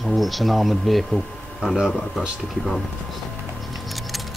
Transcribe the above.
Oh, it's an armoured vehicle. I know, but I've got a sticky bomb.